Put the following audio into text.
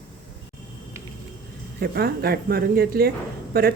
हे पहा, गाठ मारून घेतली आहे. परत.